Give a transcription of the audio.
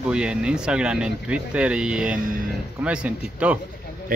Y en Instagram, en Twitter y en, ¿cómo es? En TikTok.